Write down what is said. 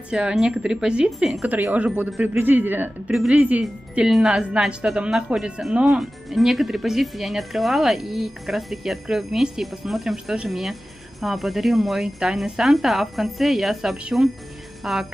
Некоторые позиции, которые я уже буду приблизительно знать, что там находится, но некоторые позиции я не открывала, и как раз-таки открою вместе и посмотрим, что же мне подарил мой тайный Санта. А в конце я сообщу,